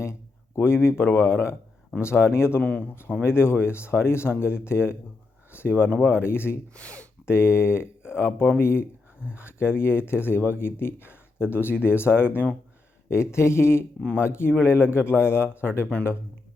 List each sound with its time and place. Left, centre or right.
0.0 s speech: left
2.6 s speech: centre
3.2 s speech: left
6.7 s speech: centre
7.3 s speech: left